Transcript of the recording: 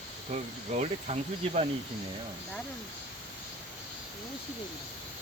그 원래 장수 집안이시네요. 나는 50에.